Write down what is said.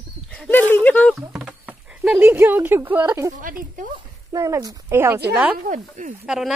Nalingaw. Nalingaw gyud ko rin. Oo, dito. Nang nag-ihaw sila. Karon.